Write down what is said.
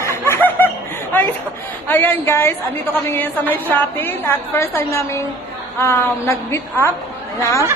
Ay, ayan guys, andito kami ngayon sa may shopping at first time namin nag-meet up. Ayan.